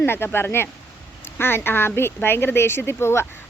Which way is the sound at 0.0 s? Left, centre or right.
Left.